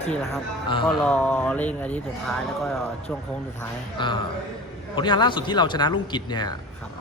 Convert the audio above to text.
ที่แล้วครับ ก็รอเร่งอาทิตย์สุดท้ายแล้วก็ช่วงโค้งสุดท้าย ผลงานล่าสุดที่เราชนะลุงกิจเนี่ย ครับ